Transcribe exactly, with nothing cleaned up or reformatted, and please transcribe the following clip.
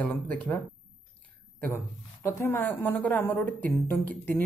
ଚାଲନ୍ତୁ ଦେଖିବା। ଦେଖନ୍ତୁ, ପ୍ରଥମେ ମନେକର ଆମର ଗୋଟେ ତିନି ଟଙ୍କି ତିନି।